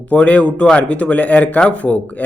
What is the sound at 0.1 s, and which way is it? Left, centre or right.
A man's voice, left.